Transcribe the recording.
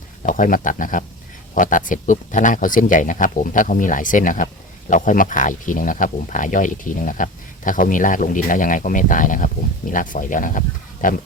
เราค่อยมาตัดนะครับ พอตัดเสร็จปุ๊บถ้ารากเขาเส้นใหญ่นะครับ ผมถ้าเขามีหลายเส้นนะครับ เราค่อยมาผ่าอีกทีหนึ่งนะครับ ผมผ่าย่อยอีกทีหนึ่งนะครับ ถ้าเขามีรากลงดินแล้วยังไงก็ไม่ตายนะครับ ผมมีรากฝอยแล้วนะครับ ถ้า